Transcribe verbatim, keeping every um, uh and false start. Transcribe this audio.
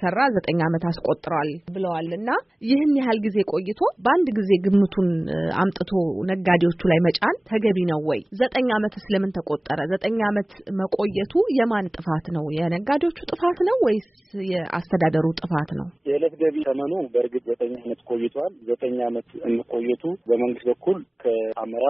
ዘጠኝ ዓመት አስቆጥሯል ብለዋል እና ይህን ያህል ጊዜ ቆይቶ በአንድ ጊዜ ግምቱን አምጥቶ ነጋዴዎቹ ላይ መጫን ተገቢ ነው ወይ? ዘጠኝ ዓመትስ ለምን ተቆጠረ? ዘጠኝ ዓመት መቆየቱ የማን ጥፋት ነው? የነጋዴዎቹ ጥፋት ነው ወይስ የአስተዳደሩ ጥፋት ነው? የዕለት ገቢ ተመኑ በእርግጥ ዘጠኝ ዓመት ቆይቷል። ዘጠኝ ዓመት መቆየቱ በመንግስት በኩል ከአመራር